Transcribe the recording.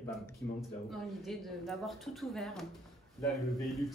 Bam, qui monte là-haut. Dans l'idée d'avoir tout ouvert. Là, le Velux.